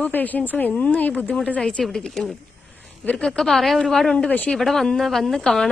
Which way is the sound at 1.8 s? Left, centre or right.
Centre.